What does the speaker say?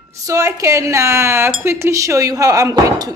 So I can quickly show you how I'm going to